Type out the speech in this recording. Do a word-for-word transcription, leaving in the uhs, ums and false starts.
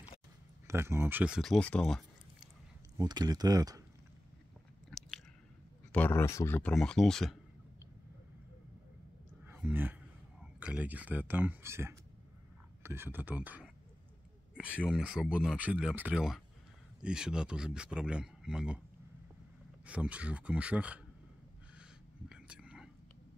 Так, ну вообще светло стало. Утки летают. Пару раз уже промахнулся. У меня коллеги стоят там все. То есть вот это вот все у меня свободно вообще для обстрела. И сюда тоже без проблем могу. Сам сижу в камышах. Блин, темно.